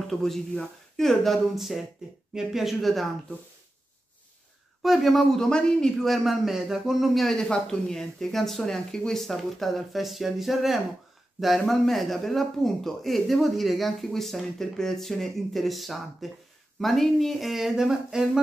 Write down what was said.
Molto positiva. Io gli ho dato un 7, mi è piaciuta tanto. Poi abbiamo avuto Maninni più Ermal Meta con Non mi avete fatto niente, canzone anche questa portata al Festival di Sanremo da Ermal Meta per l'appunto, e devo dire che anche questa è un'interpretazione interessante. Maninni ed Ermal